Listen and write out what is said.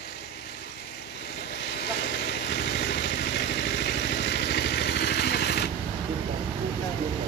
(no speech)